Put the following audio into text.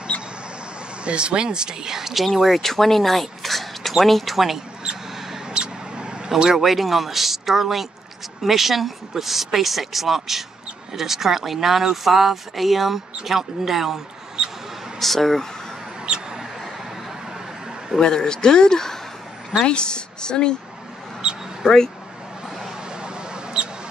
It is Wednesday, January 29th, 2020. And we are waiting on the Starlink mission with SpaceX launch. It is currently 9:05 a.m., counting down. So, the weather is good, nice, sunny, bright.